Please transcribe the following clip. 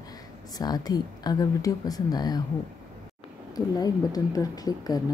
साथ ही अगर वीडियो पसंद आया हो तो लाइक बटन पर क्लिक करना।